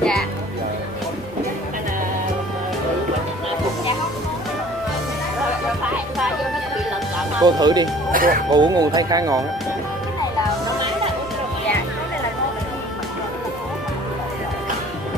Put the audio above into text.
Dạ. Cô thử đi, cô uống cô thấy khá ngon á. Cái này là dạ, cái này là ngon.